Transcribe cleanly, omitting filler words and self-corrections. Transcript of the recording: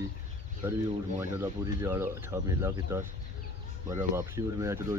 پھر وی اونٹ ماشاءاللہ پوری دیہاڑ اچھا میلہ کیتا۔ مطلب واپسی پر میں چلو۔